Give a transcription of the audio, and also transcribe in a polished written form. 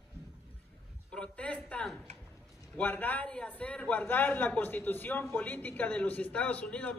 Protestan guardar y hacer guardar la Constitución Política de los Estados Unidos.